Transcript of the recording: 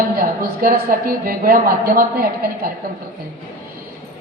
रोजगारासाठी वेगवेगळ्या माध्यमातून या ठिकाणी कार्यक्रम करत आहेत.